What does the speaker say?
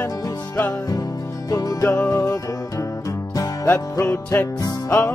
We strive for government that protects our